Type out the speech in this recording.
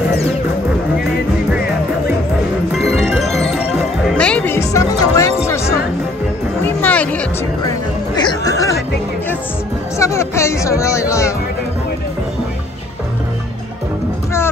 You're gonna hit 2 grand at least. Maybe some of the wins are so, we might hit 2 grand. It's some of the pays are really low. Well,